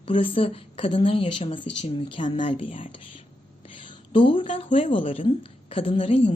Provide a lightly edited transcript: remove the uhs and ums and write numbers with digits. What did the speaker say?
Burası kadınların yaşaması için mükemmel bir yerdir. Doğurgan huevoların kadınların.